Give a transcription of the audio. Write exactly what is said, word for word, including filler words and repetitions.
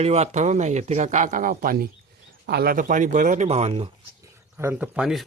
वातावरण नाही येते का का का का पाणी आला तर पाणी बरोबर नाही भावांनो, कारण तर पाणी.